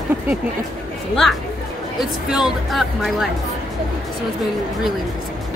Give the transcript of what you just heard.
It's a lot. It's filled up my life. So it's been really amazing.